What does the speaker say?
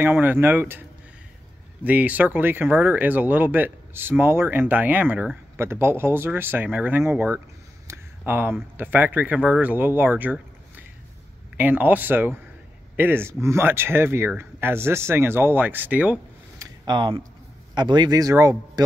I want to note, the CircleDi converter is a little bit smaller in diameter, but the bolt holes are the same. Everything will work. The factory converter is a little larger, and also it is much heavier, as this thing is all like steel. I believe these are all